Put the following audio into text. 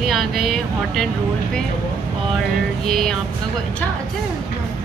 आ गए hot and role पे और ये आपका कोई अच्छा।